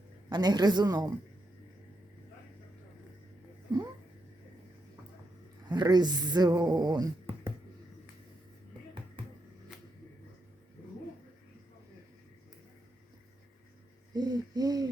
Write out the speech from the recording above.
А не гризуном. М? Гризун.